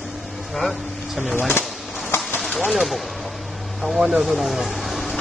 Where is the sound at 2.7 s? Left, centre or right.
Centre.